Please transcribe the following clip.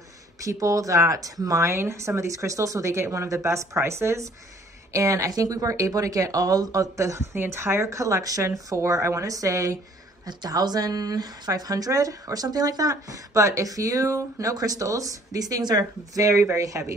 people that mine some of these crystals, so they get one of the best prices. And I think we were able to get all of the entire collection for, I want to say, 1,500 or something like that. But if you know crystals, these things are very, very heavy.